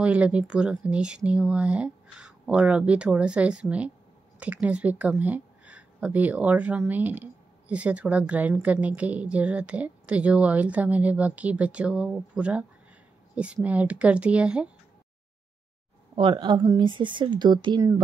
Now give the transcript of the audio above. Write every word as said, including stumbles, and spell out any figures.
Oil अभी पूरा finish नहीं हुआ है और अभी थोड़ा सा इसमें थिकनेस भी कम है अभी, और हमें इसे थोड़ा ग्राइंड करने की ज़रूरत है। तो जो ऑयल था मैंने बाकी बचा हुआ वो पूरा इसमें ऐड कर दिया है। और अब हम इसे सिर्फ दो तीन।